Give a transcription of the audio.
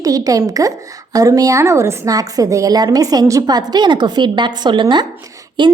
Tea டைமுக்கு அருமையான ஒரு ஸ்நாக்ஸ் இது. எல்லாருமே செஞ்சு பார்த்துட்டு எனக்கு ஃபீட்பேக் சொல்லுங்கள்.